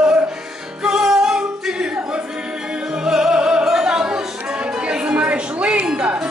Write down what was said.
Contigo a vida. Coisa mais linda!